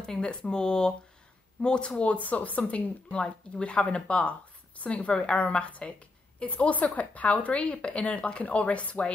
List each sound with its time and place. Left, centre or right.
0.0 s a woman's voice: left
4.1 s a woman's voice: left